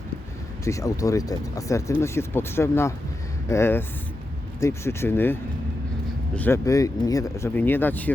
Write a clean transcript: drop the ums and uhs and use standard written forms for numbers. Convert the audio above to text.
Czyjś autorytet. Asertywność jest potrzebna z tej przyczyny, żeby nie dać się